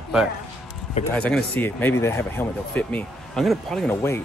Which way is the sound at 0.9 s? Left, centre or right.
Centre.